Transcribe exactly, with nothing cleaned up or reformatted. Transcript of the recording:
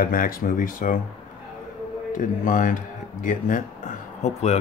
Max movie, so didn't mind getting it. Hopefully I'll